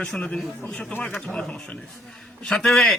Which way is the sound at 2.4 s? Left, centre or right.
Centre.